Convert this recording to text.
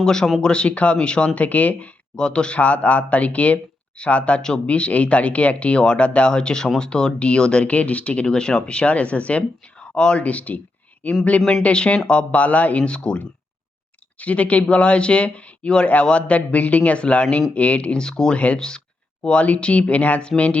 সমগ্র শিক্ষা মিশন থেকে গত 7/8 তারিখে, 7/8/24 এই তারিখে একটি অর্ডার দেওয়া হয়েছে সমস্ত ডিওদেরকে, District Education Officer, SSM, all district, implementation of Bala in school. চিঠিতে কী বলা হয়েছে? You are aware that building as learning aid in school helps quality enhancement.